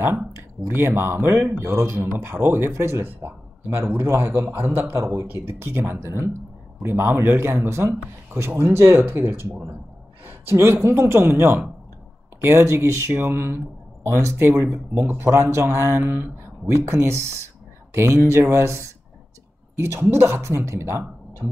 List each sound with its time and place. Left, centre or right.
0.7 s speech: right
10.5 s speech: right
16.6 s speech: right